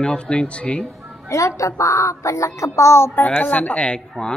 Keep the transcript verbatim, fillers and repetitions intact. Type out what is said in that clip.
Afternoon tea. Well, that's an egg one.